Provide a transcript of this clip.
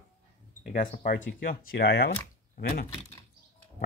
Pegar essa parte aqui, ó, tirar ela, tá vendo?